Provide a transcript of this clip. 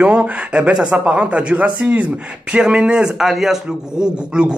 Eh ben ça s'apparente à du racisme. Pierre Ménès, alias le gros.